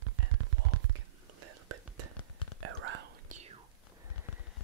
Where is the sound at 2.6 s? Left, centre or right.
Right.